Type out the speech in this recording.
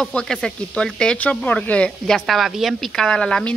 Fue que se quitó el techo porque ya estaba bien picada la lámina.